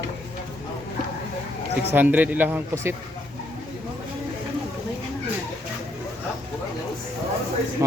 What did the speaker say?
600 ilahang pusit.